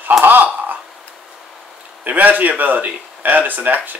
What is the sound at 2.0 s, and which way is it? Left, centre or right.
Speech, right.